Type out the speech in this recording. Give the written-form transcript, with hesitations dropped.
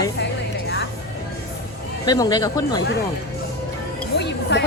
ไปหมองใดกับคนหน่อยพี่น้อง บ่